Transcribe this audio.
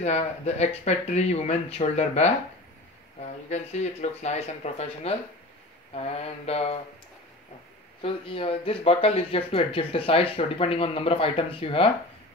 The Expatsi women's shoulder bag. You can see it looks nice and professional. And this buckle is just to adjust the size, so depending on number of items you have,